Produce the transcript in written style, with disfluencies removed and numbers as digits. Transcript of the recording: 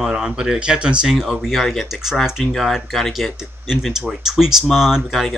Mod on, but it kept on saying, oh, we gotta get the crafting guide, we gotta get the inventory tweaks mod, we gotta get